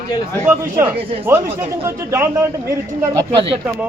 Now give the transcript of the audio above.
ఇంకొక విషయం, పోలీస్ స్టేషన్కి వచ్చి డౌన్ డౌన్ అంటే మీరు ఇచ్చిన దాన్ని కేసు కట్టాము.